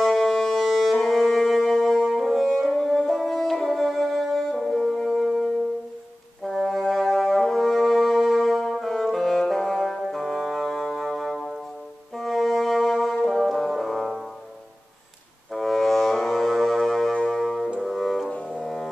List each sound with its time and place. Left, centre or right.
0.0 s music: centre
5.0 s music: centre
6.4 s brass instrument: centre
12.2 s music: centre
15.5 s music: centre
17.3 s brass instrument: centre
17.7 s music: centre
18.3 s music: centre